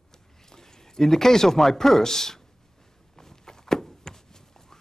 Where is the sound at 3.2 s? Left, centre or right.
Centre.